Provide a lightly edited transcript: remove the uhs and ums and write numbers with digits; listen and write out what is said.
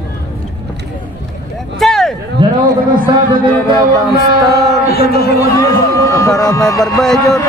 Парадная борьба идет.